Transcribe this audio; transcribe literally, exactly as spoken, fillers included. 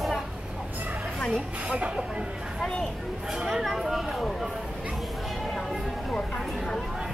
Honey, oh, you put honey. Honey, don't run away though. No, honey, honey.